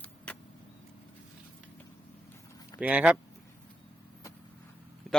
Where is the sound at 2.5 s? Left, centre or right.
Centre.